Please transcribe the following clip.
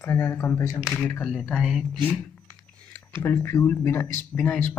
इतना ज़्यादा compression create कर लेता है कि केवल फ्यूल बिना।